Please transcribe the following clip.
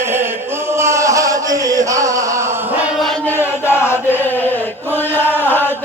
کوں آہدی ہاں۔ میں ونڄ ݙاݙے کوں